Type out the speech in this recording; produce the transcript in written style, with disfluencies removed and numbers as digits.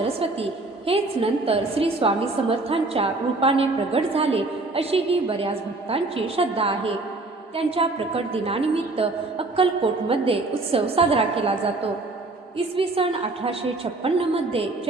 सरस्वती हेच नंतर श्री स्वामी समर्थांच्या रूपाने प्रगट झाले अशीही बऱ्याच भक्तांची श्रद्धा आहे. त्यांच्या प्रकट दिनानिमित्त अक्कलकोटमध्ये उत्सव साजरा केला जातो. इसवी सन 1856मध्ये.